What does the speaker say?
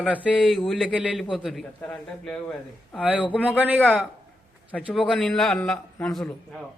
వస్తే ఈ ఊళ్ళోకి వెళ్ళి వెళ్ళిపోతుంది. అంటే ప్లేగు వ్యాధి. అది ఒక మొక్కని ఇక చచ్చిపోక నిన్న అల్ల మనుషులు.